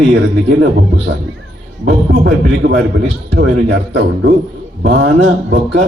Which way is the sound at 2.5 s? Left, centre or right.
Right.